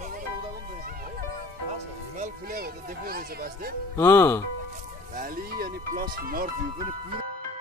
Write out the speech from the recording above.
हिमाल खुल्या भए त देख्ने रहेछ बासदेव। भ्याली अनि plus north view पनि।